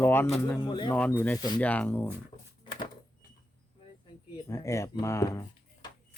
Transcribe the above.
ร้อนมันนอนอยู่ในสวนยางนู่น ไม่ได้สังเกต นะแอบมา